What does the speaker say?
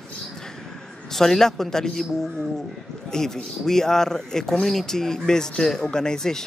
Swali lako nitalijibu hivi. We are a community based organization.